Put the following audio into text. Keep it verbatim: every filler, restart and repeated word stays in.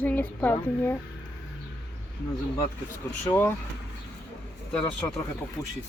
Że nie spadnie. Na zębatkę wskoczyło. Teraz trzeba trochę popuścić.